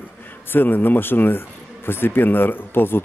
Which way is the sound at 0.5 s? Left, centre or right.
Left.